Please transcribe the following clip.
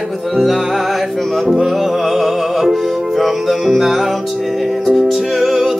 With a light from above, from the mountains to